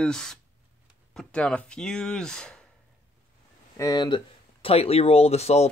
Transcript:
Is put down a fuse and tightly roll this all